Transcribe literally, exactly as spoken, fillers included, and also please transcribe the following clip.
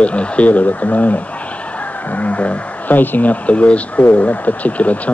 Certainly feel it at the moment. And uh, facing up the Wes Hall at that particular time.